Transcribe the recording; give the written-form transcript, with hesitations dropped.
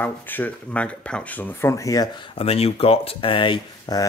Mag pouches on the front here, and then you've got a